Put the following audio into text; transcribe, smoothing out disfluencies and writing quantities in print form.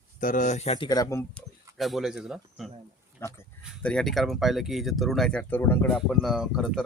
तर ह्या ठिकाणी आपण काय बोलायचं तुला? ओके. तर ह्या ठिकाणी आपण पाहिलं की जे तरुण आहेत, त्या तरुणांकडे आपण खरं तर.